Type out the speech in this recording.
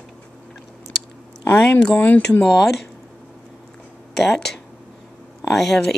I am going to mod that. I have